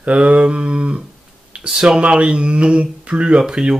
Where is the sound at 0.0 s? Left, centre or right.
Right.